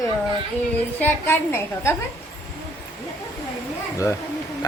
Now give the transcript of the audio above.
Shirt કાઢી નાખ્યો ખબર. જો.